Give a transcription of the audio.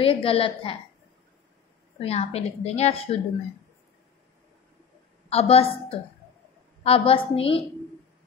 ये गलत है, तो यहाँ पे लिख देंगे अशुद्ध में। अबस्त, अबस्त नहीं।